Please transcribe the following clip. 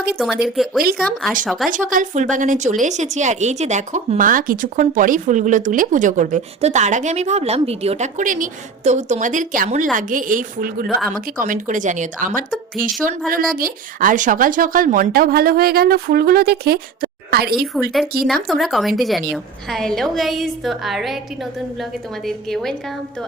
তোমাদেরকে welcome. আর সকাল সকাল ফুলবাগানে চলে এসেছি। আর এই যে দেখো, মা কিছুক্ষণ পরেই ফুলগুলো তুলে পুজো করবে। তো তার আগে আমি ভাবলাম ভিডিওটা করে নিই। তো তোমাদের কেমন লাগে এই ফুলগুলো আমাকে কমেন্ট করে জানিও। তো আমার তো ভীষণ ভালো লাগে, আর সকাল সকাল মনটাও ভালো হয়ে গেল ফুলগুলো দেখে। তো আর এই ফুলটার কি নাম তোমরা কমেন্টে জানিও। হ্যালো গাইজ, তো আরও একটি নতুন ব্লগে তোমাদেরকে welcome. তো।